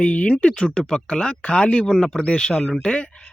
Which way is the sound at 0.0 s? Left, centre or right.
Left.